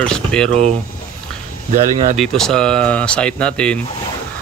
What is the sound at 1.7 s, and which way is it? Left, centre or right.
Speech, right.